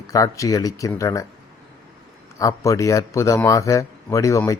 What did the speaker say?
காட்சியளிக்கின்றன. அப்படி அற்புதமாக வடிவமை.